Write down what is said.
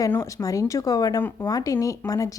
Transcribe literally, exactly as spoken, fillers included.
స్మరించుకోవడం, వాటిని మన.